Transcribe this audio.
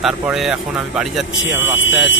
তারপরে এখন আমি বাড়ি যাচ্ছি, আমি রাস্তায় আছি।